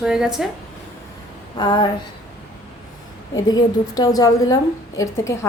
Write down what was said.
হয়ে গেছে। আর এদিকে দুধটাও জাল দিলাম, এর থেকে।